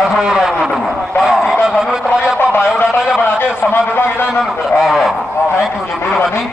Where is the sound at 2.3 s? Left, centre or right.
Left.